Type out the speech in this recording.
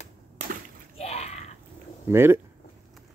Yeah. You made it?